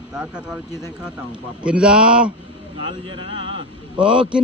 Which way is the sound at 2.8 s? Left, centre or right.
Centre.